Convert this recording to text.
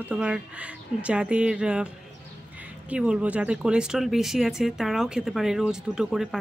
তোমার যাদের কি বলবো, যাদের কোলেস্ট্রল বেশি আছে তারাও খেতে পারে রোজ দুটো করে।